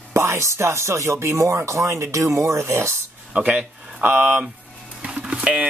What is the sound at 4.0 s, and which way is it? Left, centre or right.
Speech, right.